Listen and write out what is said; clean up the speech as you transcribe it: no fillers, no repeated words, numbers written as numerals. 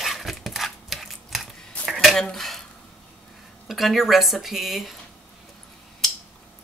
And then look on your recipe.